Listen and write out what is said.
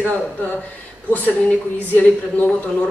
Да посебни некои изјави пред новото.